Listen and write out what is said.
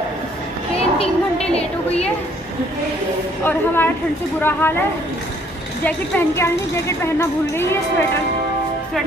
Train 3 घंटे late हो गई है और हमारा ठंड से बुरा हाल है। जैकेट पहन के आनी थी, जैकेट पहनना भूल गई है, स्वेटर।